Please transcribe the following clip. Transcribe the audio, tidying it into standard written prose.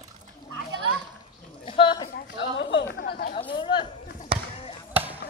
Ông luôn.